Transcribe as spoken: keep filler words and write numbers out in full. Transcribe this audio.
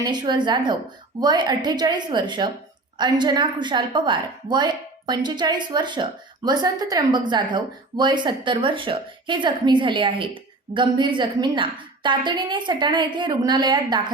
ज्ञानेश्वर जाधव वय अठ्ठेचाळीस वर्ष, अंजना खुशाल पवार वय पंचेचाळीस वर्ष, वसंत त्र्यंबक जाधव वय सत्तर वर्ष हे जखमी झाले आहेत. गंभीर जखमींना तातडीने सटाणा येथे रुग्णालयात दाखल.